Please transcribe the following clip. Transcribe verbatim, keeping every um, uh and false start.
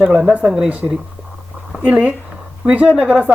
ಗಳನ್ನು ಸಂಗ್ರಹಿಸಿರಿ. ಇಲ್ಲಿ ವಿಜಯನಗರ.